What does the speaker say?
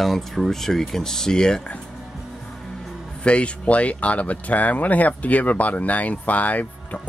Down through so you can see it. Faceplate out of a 10. I'm going to have to give it about a 9.5 to